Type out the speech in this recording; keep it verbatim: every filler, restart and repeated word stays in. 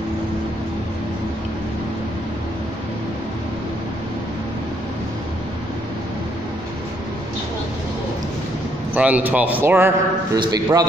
We're on the twelfth floor. There's Big Brother.